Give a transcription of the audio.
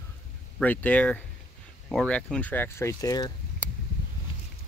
Right there. More raccoon tracks right there.